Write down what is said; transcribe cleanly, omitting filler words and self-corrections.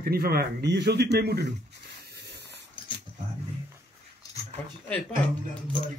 Ik er niet van maken. Hier zult u het mee moeten doen. Hey, pa.